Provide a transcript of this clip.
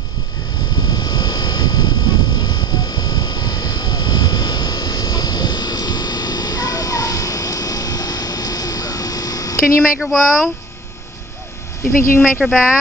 Can you make her whoa? You think you can make her back?